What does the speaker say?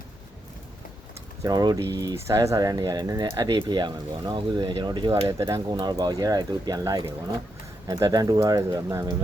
ကျွန်တော်တို့ဒီစာရွက်စာတမ်းတွေရတယ်နည်းနည်း update ဖြစ်ရမယ်ပေါ့နော်အခုဆိုရင်ကျွန်တော်တို့တချို့ကလည်းသက်တမ်းကုန်တော့ပေါ့ရဲရတယ်သူပြန်လိုက်တယ်ပေါ့နော်။သက်တမ်းတိုးထားတယ်ဆိုတော့မှန်ပေမဲ့။